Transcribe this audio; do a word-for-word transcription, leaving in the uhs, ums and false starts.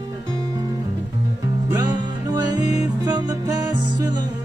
Run away from the past. We'll